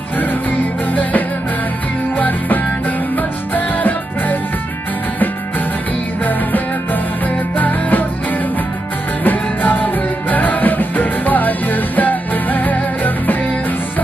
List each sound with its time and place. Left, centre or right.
0.8 s music: left
6.2 s music: left